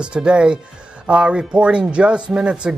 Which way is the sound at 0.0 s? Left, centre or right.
Right.